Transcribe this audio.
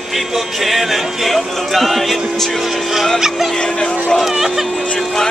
People killing, people dying, children running in a crowd. Would you?